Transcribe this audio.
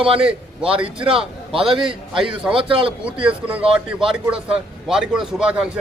అని వారు ఇచ్చిన పదవి 5 సంవత్సరాలు పూర్తి చేసుకున్నాం కాబట్టి వారికి కూడా శుభాకాంక్షలు.